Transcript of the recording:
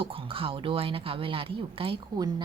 ของเขาด้วยนะคะ เวลาที่อยู่ใกล้คุณ